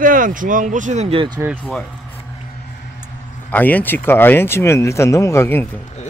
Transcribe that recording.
최대한 중앙 보시는 게 제일 좋아요. 아이언 칠까? 아이언 치면 일단 넘어가긴.